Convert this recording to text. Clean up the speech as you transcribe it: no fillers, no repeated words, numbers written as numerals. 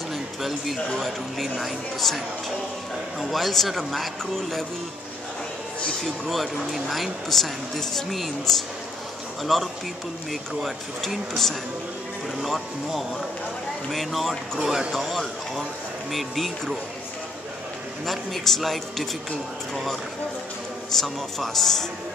2012 we'll grow at only 9%. Now, whilst at a macro level, if you grow at only 9%, this means a lot of people may grow at 15%, but a lot more may not grow at all or may degrow. And that makes life difficult for some of us.